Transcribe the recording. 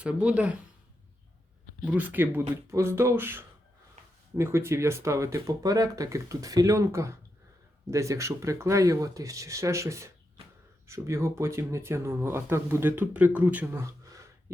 Це буде. Бруски будуть поздовж. Не хотів я ставити поперек, так як тут фільонка. Десь якщо приклеювати чи ще щось, щоб його потім не тягнуло. А так буде тут прикручено.